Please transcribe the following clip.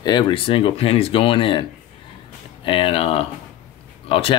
Every single penny's going in. And I'll chat.